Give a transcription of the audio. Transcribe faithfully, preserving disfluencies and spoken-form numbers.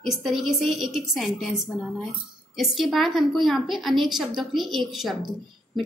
इस तरीके से एक एक सेंटेंस बनाना है। इसके बाद हमको यहाँ पे अनेक शब्दों के लिए एक शब्द।